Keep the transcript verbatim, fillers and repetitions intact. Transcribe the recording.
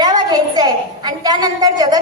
आढावा घ्यायचा आहे आणि त्यानंतर जगत.